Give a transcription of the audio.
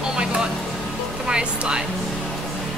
Oh my god, the most like.